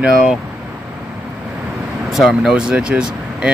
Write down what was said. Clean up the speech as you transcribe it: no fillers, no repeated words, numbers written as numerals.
Sorry, my nose itches.